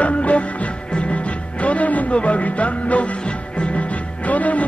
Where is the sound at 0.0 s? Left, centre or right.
Left.